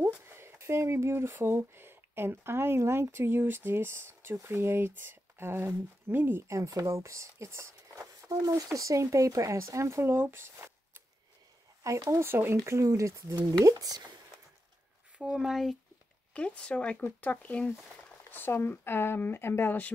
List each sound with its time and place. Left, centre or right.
0.0 s a sound: right
0.7 s speech: right
6.4 s speech: right
10.1 s speech: right
11.8 s speech: right
12.3 s speech: right
12.6 s speech: right
15.1 s speech: centre
16.3 s speech: left
18.3 s speech: left